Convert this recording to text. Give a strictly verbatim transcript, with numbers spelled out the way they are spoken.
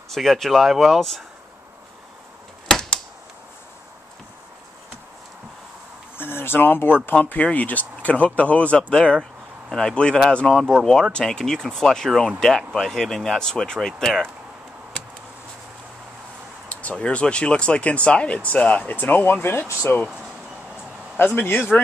So you got your live wells. And there's an onboard pump here. You just can hook the hose up there, and I believe it has an onboard water tank, and you can flush your own deck by hitting that switch right there. So here's what she looks like inside. It's, uh, it's an oh one vintage, so hasn't been used very